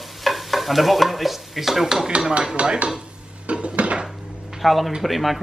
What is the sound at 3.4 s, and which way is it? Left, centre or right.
Dishes, right.